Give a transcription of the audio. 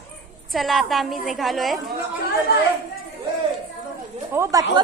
चला, आता आम्ही निघालोय. हो, बटवा.